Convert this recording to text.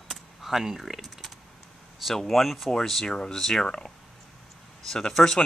100. So 1400. So the first one